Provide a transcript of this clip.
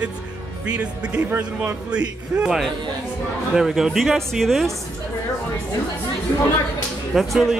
It's Beat is the gay version of On Fleek. Light. There we go. Do you guys see this? That's really